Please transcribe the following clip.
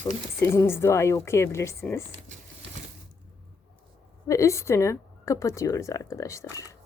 İstediğiniz duayı okuyabilirsiniz. Ve üstünü kapatıyoruz arkadaşlar.